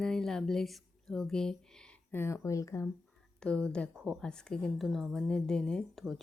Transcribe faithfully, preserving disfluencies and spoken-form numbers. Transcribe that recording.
Lovelace ব্লগে welcome. তো দেখো, আজকে কিন্তু নবান্নের দিনে তো।